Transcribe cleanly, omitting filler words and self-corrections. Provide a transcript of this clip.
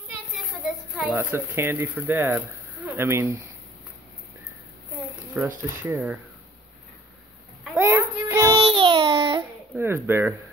That's it for this Lots of candy for Dad. I mean, for us to share. Where's Bear? There's Bear.